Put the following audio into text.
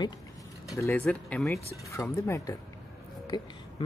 The laser emits from the matter. Okay.